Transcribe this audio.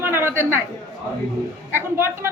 আমাদের নাই। এখন বর্তমান।